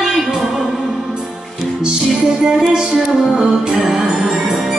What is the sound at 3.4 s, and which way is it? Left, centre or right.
Music, centre.